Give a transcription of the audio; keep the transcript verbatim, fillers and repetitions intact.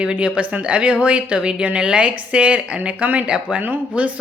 Video પસંદ આવ્યો હોય તો વિડીયોને લાઇક, શેર અને કમેન્ટ આપવાનું ભૂલશો.